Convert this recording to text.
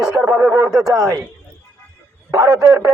পরিষ্কারভাবে বলতে চাই, ভারতের।